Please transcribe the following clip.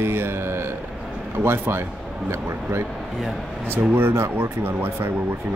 A Wi-Fi network, right? Yeah. So we're not working on Wi-Fi, we're working